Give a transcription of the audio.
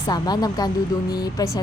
สามารถนำการดูดวงนี้ไปใช้